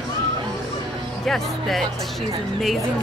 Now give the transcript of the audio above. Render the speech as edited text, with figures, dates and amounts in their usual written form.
Yes, that she's amazing.